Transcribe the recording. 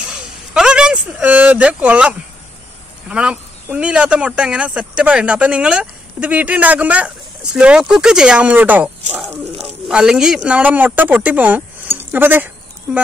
അപ്പൊ ഫ്രണ്ട്സ്, ഇത് കൊള്ളാം. നമ്മളെ ഉണ്ണിയില്ലാത്ത മുട്ട അങ്ങനെ സെറ്റപ്പ് ആയിട്ടുണ്ട്. അപ്പൊ നിങ്ങൾ ഇത് വീട്ടിൽ ഉണ്ടാക്കുമ്പോ സ്ലോ കുക്ക് ചെയ്യാമുള്ളൂ കേട്ടോ, അല്ലെങ്കിൽ നമ്മുടെ മുട്ട പൊട്ടിപ്പോകും. അപ്പൊ അതെ.